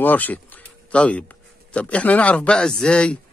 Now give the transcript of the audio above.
بينورش. طيب، طب إحنا نعرف بقى إزاي؟